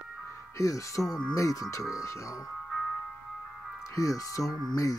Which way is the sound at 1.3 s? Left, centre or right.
Left.